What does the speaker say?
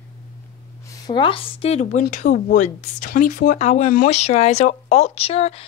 Frosted Winter Woods 24-hour moisturizer ultra.